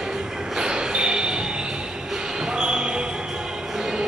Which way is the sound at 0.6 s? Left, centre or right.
Right.